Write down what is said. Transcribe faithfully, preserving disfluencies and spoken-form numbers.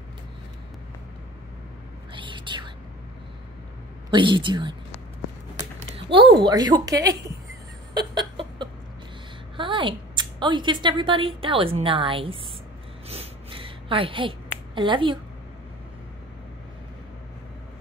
What are you doing? What are you doing? Whoa, are you okay? Hi. Oh, you kissed everybody? That was nice. All right, hey, I love you.